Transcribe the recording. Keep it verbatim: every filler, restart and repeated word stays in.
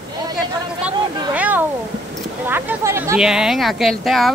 Es que porque estamos en video. Bien, aquel te habla.